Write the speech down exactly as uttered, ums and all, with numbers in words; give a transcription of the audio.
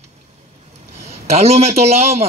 Καλούμε το λαό μας.